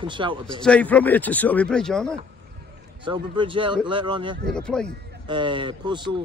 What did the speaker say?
Can shout a bit. So you're from here to Sowerby Bridge, aren't I? Sowerby Bridge, yeah, later on, yeah. With the plane. Puzzle.